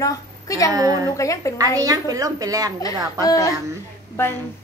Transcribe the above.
เนาะคือยังหนูก็ยังเป็น อันนี้ยังเป็นล่มเป็นแรงอยู่ดอกป้าแปม บัน